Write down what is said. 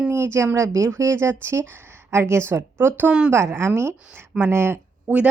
নিয়ে যে আমরা বের হয়ে যাচ্ছি। আর গেস what, প্রথমবার আমি মানে।